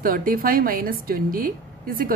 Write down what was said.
35 minus 20 is equal.